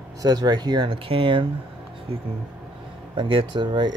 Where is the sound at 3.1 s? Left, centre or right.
Right.